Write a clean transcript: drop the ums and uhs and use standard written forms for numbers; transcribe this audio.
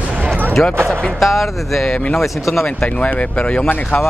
Yo empecé a pintar desde 1999, pero yo manejaba